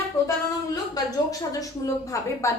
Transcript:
প্রতারণামূলক বা যোগসাজশমূলক ভাবে বা।